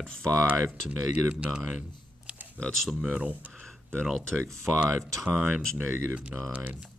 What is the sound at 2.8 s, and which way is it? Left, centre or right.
Speech, centre.